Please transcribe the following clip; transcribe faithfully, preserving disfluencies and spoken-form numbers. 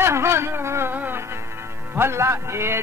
हन भला ए।